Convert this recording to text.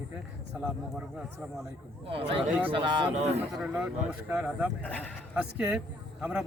সালাম মোবারক, আসসালামু আলাইকুম। নমস্কার, আদাব। আজকে আমরা।